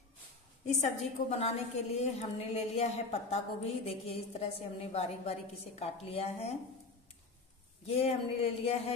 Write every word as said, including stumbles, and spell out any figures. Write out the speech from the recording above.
इस सब्जी को बनाने के लिए हमने ले लिया है पत्ता गोभी। देखिए इस तरह से हमने बारीक बारीक इसे काट लिया है। ये हमने ले लिया है।